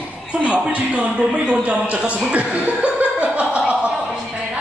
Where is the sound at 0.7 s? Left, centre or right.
Right.